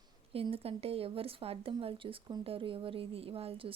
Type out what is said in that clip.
ఎందుకంటే ఎవరి స్వార్థం వాళ్ళు చూసుకుంటారు, ఎవరి ఇది వాళ్ళు.